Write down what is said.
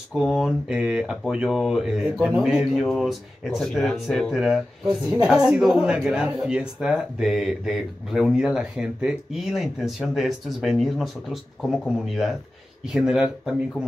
Con apoyo en medios, etcétera, etcétera. Cocinando, Ha sido una gran fiesta de reunir a la gente y la intención de esto es venir nosotros como comunidad y generar también como